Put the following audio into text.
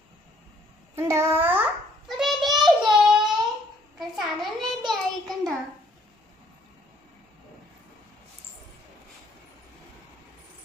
കണ്ടോ, റെഡിയായില്ലേ? സാധനം റെഡിയായി കണ്ടോ?